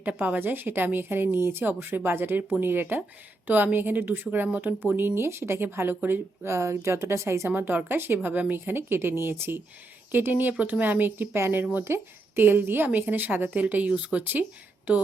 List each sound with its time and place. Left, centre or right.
0.0 s a woman's voice: right
0.3 s a woman's voice: right
6.5 s a woman's voice: right
7.5 s a woman's voice: right